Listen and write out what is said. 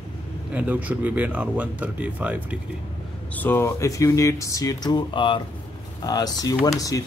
And the hook should be bent on 135 degree. So if you need C2 or C1, C3.